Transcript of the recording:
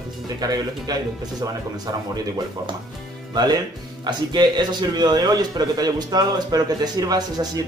Suficiente carga biológica y los peces se van a comenzar a morir de igual forma, ¿vale? Así que eso ha sido el video de hoy, espero que te haya gustado, espero que te sirva. Si es así,